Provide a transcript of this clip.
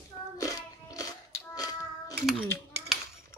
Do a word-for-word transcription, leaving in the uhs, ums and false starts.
อืม